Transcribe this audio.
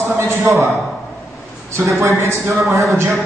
Supostamente violado. Seu depoimento se deu na manhã do dia